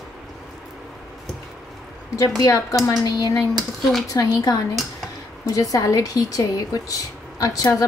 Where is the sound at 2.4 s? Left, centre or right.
Left.